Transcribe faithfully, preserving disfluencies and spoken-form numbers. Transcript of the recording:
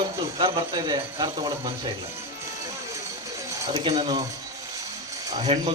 Car ಬರ್ತಾ ಇದೆ, car ತಗೊಳಕ್ ಮನುಷ್ಯ ಇಲ್ಲ. ಅದಕ್ಕೆ ನಾನು ಆ ಹೆಣ್ಮಗು.